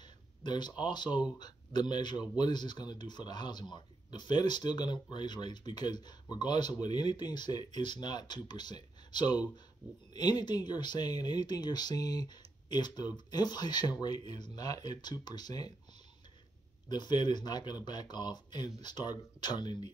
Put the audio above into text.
There's also the measure of what is this going to do for the housing market. The Fed is still going to raise rates because regardless of what anything said, it's not 2%. So anything you're saying, anything you're seeing, if the inflation rate is not at 2%, the Fed is not going to back off and start turning the